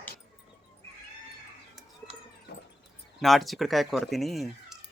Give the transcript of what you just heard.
నాటు చిక్కుడుకాయ కూర తిని.